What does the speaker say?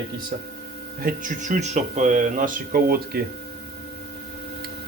Якісь геть чуть-чуть, щоб наші колодки.